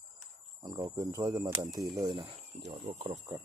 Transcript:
มันก็ขึ้นช่วยกันมาทันทีเลยนะยอดก็กรอบครับ